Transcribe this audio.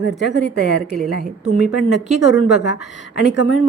घरच्या घरी तयार केलेला आहे. तुम्ही पण नक्की करून बघा आणि कमेंट.